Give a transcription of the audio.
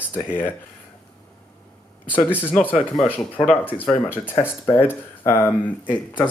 Here. So this is not a commercial product, it's very much a test bed. It does.